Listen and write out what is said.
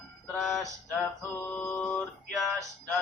चन्द्रश्च सूर्यश्च।